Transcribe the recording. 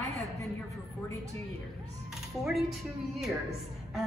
I have been here for 42 years. 42 years.